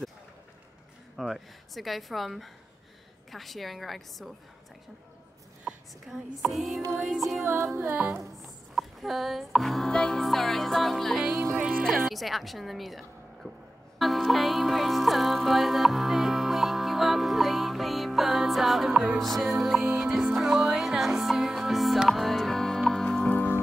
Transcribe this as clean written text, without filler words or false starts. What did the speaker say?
All right. So go from cashier and Greggs sort of section. So can't you see, boys, you are blessed? 'Cause dating is on Cambridge. You say action and then music. Cool. Cambridge term by the fifth week you are completely burnt out, emotionally destroyed and suicidal.